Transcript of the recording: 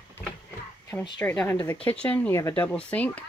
Coming straight down into the kitchen, you have a double sink.